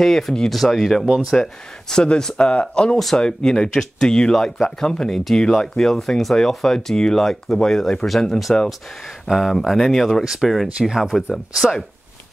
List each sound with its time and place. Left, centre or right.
0.0 s speech: centre
1.0 s speech: centre
1.4 s speech: centre
10.2 s speech: centre